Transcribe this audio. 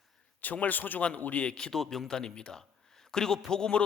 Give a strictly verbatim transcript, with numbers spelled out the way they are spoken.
정말 소중한 우리의 기도 명단입니다. 그리고 복음으로.